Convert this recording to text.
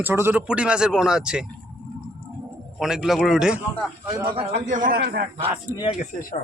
ছোট ছোট পুঁটি মাছের পোনা আছে অনেকগুলো করে উঠে। মাছ নিয়ে গেছে সব।